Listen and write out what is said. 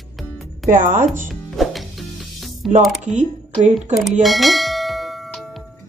प्याज, लौकी ग्रेट कर लिया है।